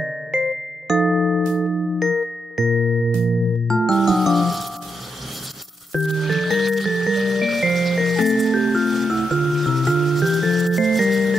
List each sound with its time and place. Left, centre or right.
0.5 s music: centre
5.9 s music: centre